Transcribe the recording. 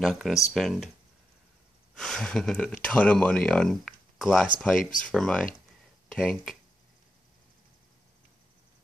Not going to spend a ton of money on glass pipes for my tank.